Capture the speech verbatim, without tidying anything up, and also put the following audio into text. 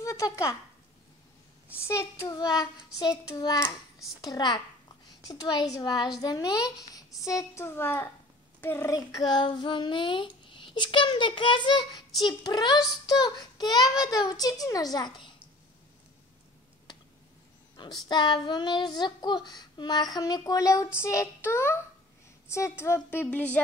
Така. След това, след това страк. След това изваждаме, след това прегъваме. Искам да кажа, че просто трябва да отиде назад. Ставаме, заку... махаме колелцето, след това приближаваме.